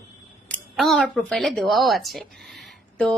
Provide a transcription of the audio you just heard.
এবং আমার প্রোফাইলে দেওয়াও আছে। তো।